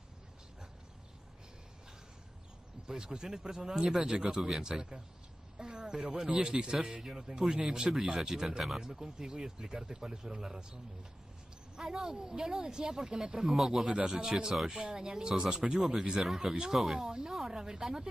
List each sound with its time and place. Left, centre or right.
2.8 s speech: centre
5.5 s a sound: centre
6.4 s speech: centre
11.8 s speech: centre
14.5 s speech: centre
14.8 s speech: right
16.2 s speech: centre